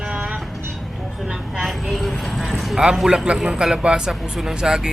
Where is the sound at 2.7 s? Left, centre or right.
Centre.